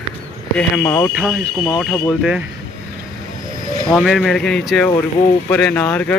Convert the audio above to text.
ये है मावठा, इसको मावठा बोलते हैं, आमेर महल के नीचे, और वो ऊपर है नाहरगढ़।